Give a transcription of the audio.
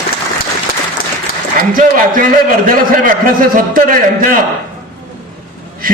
आमचं वाचनालय वर्ध्याला साहेब 1870 आहे. आमच्या.